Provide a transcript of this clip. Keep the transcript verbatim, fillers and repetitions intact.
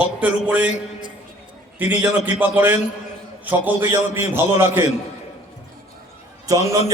ভক্তের উপরে তিনি যেন কৃপা করেন, সকলকে যেন তিনি ভালো রাখেন। চন্দন।